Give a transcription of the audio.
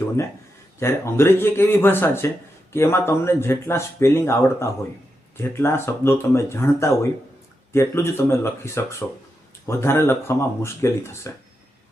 જ્યારે અંગ્રેજી એક એવી ભાષા છે કે એમાં તમને જેટલા સ્પેલિંગ આવડતા હોય, જેટલા શબ્દો તમે જાણતા હોય, તેટલું જ તમે લખી શકશો. વધારે લખવામાં મુશ્કેલી થશે.